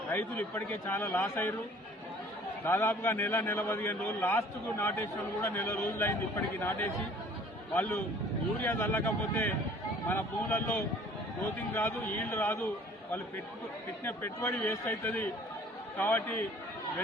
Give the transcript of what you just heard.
రైతులు ఇప్పటికే చాలా లాస్ అయ్యారు. దాదాపుగా నెల 15 రోజులు లాస్ట్కు నాటేసిన వాళ్ళు కూడా నెల రోజులు అయింది ఇప్పటికి నాటేసి. వాళ్ళు యూరియా చల్లకపోతే మన భూములలో గ్రోతింగ్ రాదు, ఈల్డ్ రాదు, వాళ్ళు పెట్టిన పెట్టుబడి వేస్ట్ అవుతుంది. కాబట్టి.